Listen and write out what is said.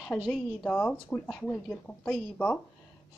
جيدة وتكون الأحوال ديالكم طيبة.